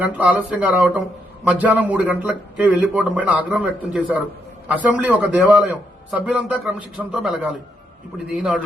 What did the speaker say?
గంటలు ఆలస్యంగా రావటం, మధ్యాహ్నం 3 గంటలకే వెళ్లిపోవడం పైన ఆగ్రహం వ్యక్తం చేశారు. అసెంబ్లీ ఒక దేవాలయం, సభ్యులంతా క్రమశిక్షణతో మెలగాలి. ఇప్పుడు ఇది ఈనాడు.